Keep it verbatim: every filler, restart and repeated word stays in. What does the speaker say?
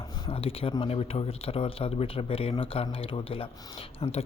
ಅದಕ್ಕೆ ಅವ್ರು ಮನೆ ಬಿಟ್ಟು ಹೋಗಿರ್ತಾರೆ ಹೊರ್ತು ಅದು ಬಿಟ್ಟರೆ ಬೇರೆ ಏನೂ ಕಾರಣ ಇರುವುದಿಲ್ಲ ಅಂತ.